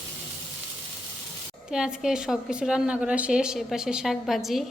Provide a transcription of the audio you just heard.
তো আজকে সব কিছু রান্না করা শেষ। এপাশে শাক ভাজি।